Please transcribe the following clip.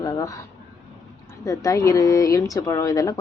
அவ்வளோதான். இந்த தயிர், எலுமிச்சைப்பழம் இதெல்லாம்.